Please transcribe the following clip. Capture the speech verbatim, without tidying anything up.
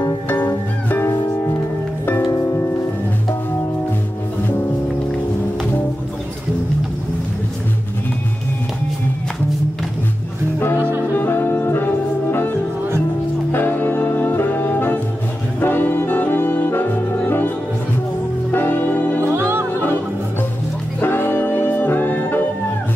(no speech)